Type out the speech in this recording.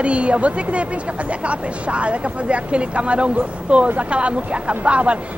Você que de repente quer fazer aquela peixada, quer fazer aquele camarão gostoso, aquela muqueca bárbara.